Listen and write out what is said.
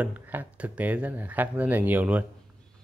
Khác thực tế rất là khác rất là nhiều luôn.